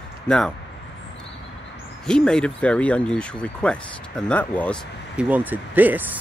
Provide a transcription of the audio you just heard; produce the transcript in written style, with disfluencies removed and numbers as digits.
Now, he made a very unusual request, and that was he wanted this.